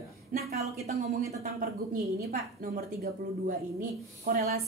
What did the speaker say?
Nah, kalau kita ngomongin tentang pergubnya ini Pak, nomor 32 ini, korelasi